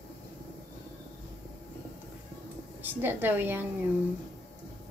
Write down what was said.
Isda daw yan yung.